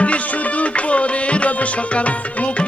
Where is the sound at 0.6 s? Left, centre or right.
Left.